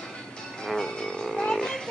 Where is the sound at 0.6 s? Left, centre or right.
Centre.